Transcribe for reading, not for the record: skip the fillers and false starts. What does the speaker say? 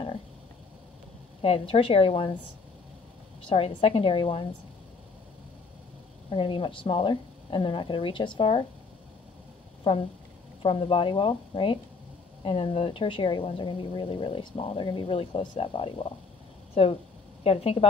Okay, the tertiary ones, sorry, the secondary ones are going to be much smaller, and they're not going to reach as far from the body wall, right? And then the tertiary ones are going to be really, really small. They're going to be really close to that body wall. So you got to think about